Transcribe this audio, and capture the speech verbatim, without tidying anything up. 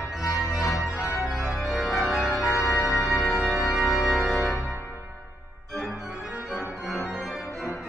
(no speech)